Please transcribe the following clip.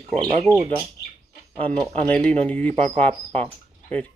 Con la coda hanno anellino di tipo K per